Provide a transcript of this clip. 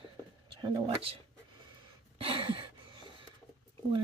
Trying to watch what